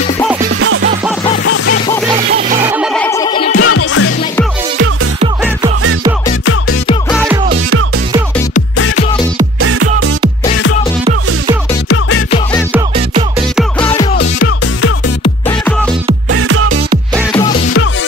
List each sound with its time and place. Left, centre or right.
0.5 s music: right
1.4 s music: left
2.6 s music: centre
3.6 s music: left
7.1 s music: centre
8.7 s music: left
9.6 s music: right
13.6 s music: centre
14.1 s music: left
16.3 s music: right